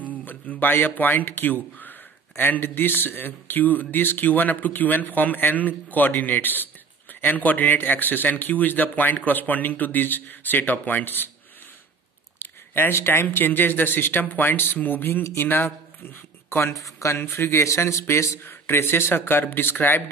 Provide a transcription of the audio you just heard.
by a point Q, and this Q1 up to Qn form n coordinate axis, and Q is the point corresponding to this set of points. As time changes, the system points moving in a configuration space traces a curve described.